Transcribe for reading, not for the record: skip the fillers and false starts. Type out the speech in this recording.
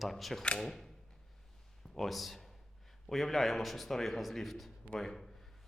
Так, чехол. Ось. Уявляємо, що старий газліфт ви.